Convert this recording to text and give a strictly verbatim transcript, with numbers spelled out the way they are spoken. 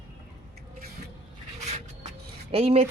এই মেথি।